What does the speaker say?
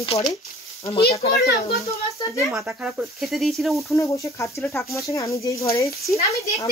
করে মাথা খারাপ করে, যে মাথা খারাপ করে খেতে দিয়েছিল, উঠোনে বসে খাচ্ছিল ঠাকুমার সঙ্গে। আমি যেই ঘরে এসেছি।